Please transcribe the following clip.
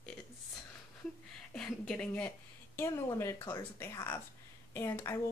is and getting it in the limited colors that they have. And I will